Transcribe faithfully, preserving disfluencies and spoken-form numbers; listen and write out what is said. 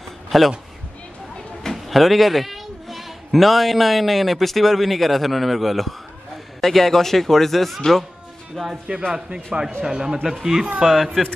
Hello hello नहीं कर रहे? नहीं नहीं नहीं नहीं, पिछली बार भी नहीं करा था उन्होंने मेरे को हेलो। क्या है Kaushik, what is this bro? राजकीय प्राथमिक पाठशाला, मतलब कि फिफ्थ।